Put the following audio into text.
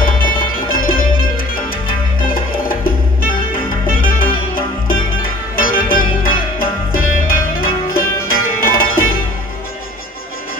(no speech)